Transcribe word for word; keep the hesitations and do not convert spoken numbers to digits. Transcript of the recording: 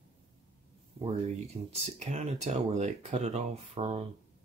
Where you can kind of tell where they cut it off from.